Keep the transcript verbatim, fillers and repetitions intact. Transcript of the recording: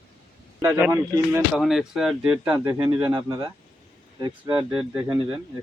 এটা যখন কিনবেন তখন এক্সপায়ার ডেটটা দেখে নেবেন আপনারা, এক্সপায়ার ডেট দেখে নেবেন।